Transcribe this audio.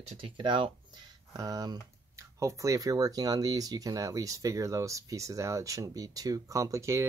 To take it out. Hopefully if you're working on these, you can at least figure those pieces out. It shouldn't be too complicated.